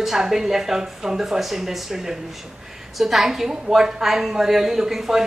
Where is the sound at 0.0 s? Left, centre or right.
Centre.